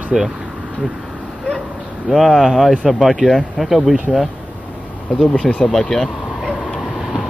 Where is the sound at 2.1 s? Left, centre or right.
Centre.